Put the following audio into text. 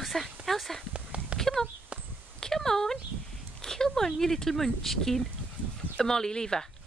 Elsa, Elsa, come on, come on, come on, you little munchkin. Molly, leave her.